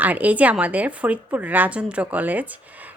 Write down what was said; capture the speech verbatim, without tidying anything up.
আর এই যে আমাদের ফরিদপুর রাজেন্দ্র কলেজ।